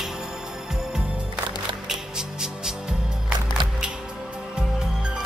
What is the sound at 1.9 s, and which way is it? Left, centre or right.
Music, centre.